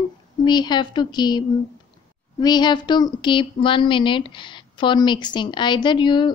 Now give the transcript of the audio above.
We have to keep 1 minute for mixing. Either you